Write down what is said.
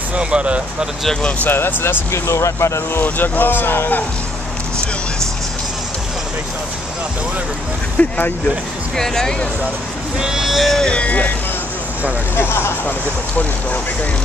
Film by the Juggalo sign. That's a good little right by the little Juggalo sign. Whatever. How you doing? Good, how are you? Yeah. Trying to get the footage though.